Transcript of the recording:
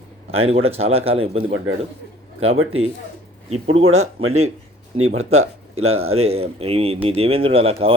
ఆయన కూడా చాలా కాలం ఇబ్బంది పడ్డాడు. కాబట్టి ఇప్పుడు కూడా మళ్ళీ నీ భర్త ఇలా అదే నీ దేవేంద్రుడు అలా కావాలి.